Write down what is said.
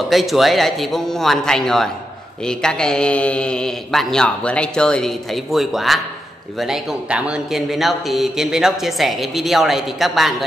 Cây chuối đấy thì cũng hoàn thành rồi. Thì các cái bạn nhỏ vừa nay chơi thì thấy vui quá. Thì vừa nãy cũng cảm ơn Kiên Vlog. Thì Kiên Vlog chia sẻ cái video này thì các bạn có.